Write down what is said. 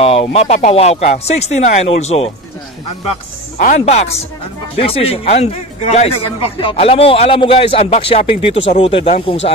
Mapapawaw ka. 69 also. Unbox. Unbox. This is guys. Alam mo guys, unbox shopping dito sa Rotterdam kung saan.